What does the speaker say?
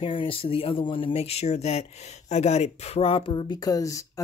Comparing this to the other one to make sure that I got it proper, because